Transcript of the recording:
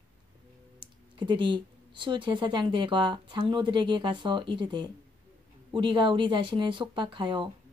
그들이 수제사장들과 장로들에게 가서 이르되 우리가 우리 자신을 속박하여